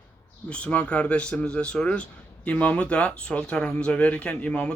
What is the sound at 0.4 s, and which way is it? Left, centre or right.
Speech, centre.